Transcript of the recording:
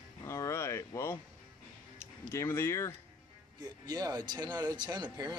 Alright, well, game of the year? Yeah, 10 out of 10 apparently.